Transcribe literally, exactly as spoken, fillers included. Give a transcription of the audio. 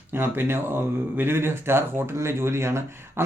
പിന്നെ വലിയ വലിയ സ്റ്റാർ ഹോട്ടലിലെ ജോലിയാണ്.